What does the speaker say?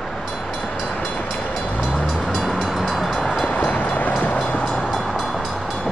(no speech)